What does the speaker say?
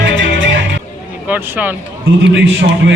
Godson. দুটি shot.